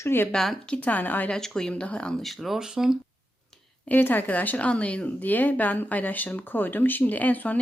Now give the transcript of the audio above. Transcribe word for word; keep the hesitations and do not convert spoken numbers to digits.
Şuraya ben iki tane ayraç koyayım, daha anlaşılır olsun. Evet arkadaşlar, anlayın diye ben ayraçlarımı koydum. Şimdi en son